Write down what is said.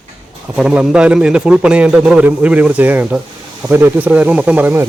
അപ്പോൾ നമ്മൾ എന്തായാലും ഇതിന്റെ ഫുൾ പണി ചെയ്യേണ്ട ഒന്നുകൂടെ വരും, ഒരു വീഡിയോ കൂടെ ചെയ്യാനായിട്ട്. അപ്പോൾ ഇതിന്റെ ഏറ്റവും കാര്യങ്ങൾ മൊത്തം പറയുന്നതായിരിക്കും.